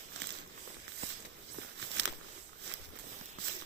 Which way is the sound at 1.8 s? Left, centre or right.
Right.